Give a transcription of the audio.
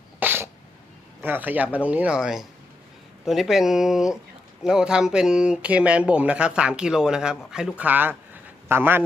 ขยับมาตรงนี้หน่อย ตัวนี้เป็น เราทำเป็นเคแมนบ่มนะครับ3 กิโลนะครับ ให้ลูกค้า สามารถ